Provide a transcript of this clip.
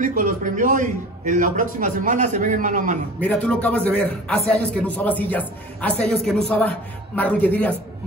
Los premió y en la próxima semana se ven en mano a mano. Mira, tú lo acabas de ver. Hace años que no usaba sillas, hace años que no usaba marrullerías.